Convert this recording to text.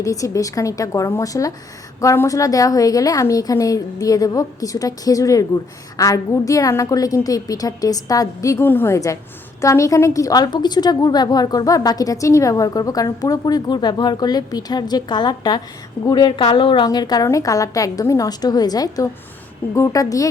দিচ্ছি বেশ খানিকটা গরম মশলা। গরম মশলা দেওয়া হয়ে গেলে আমি এখানে দিয়ে দেবো কিছুটা খেজুরের গুড়। আর গুড় দিয়ে রান্না করলে কিন্তু এই পিঠার টেস্টটা দ্বিগুণ হয়ে যায়। তো আমি এখানে অল্প কিছুটা গুড় ব্যবহার করব আর বাকিটা চিনি ব্যবহার করব, কারণ পুরোপুরি গুড় ব্যবহার করলে পিঠার যে কালারটা, গুড়ের কালো রঙের কারণে কালারটা একদমই নষ্ট হয়ে যায়। তো গুড়টা দিয়ে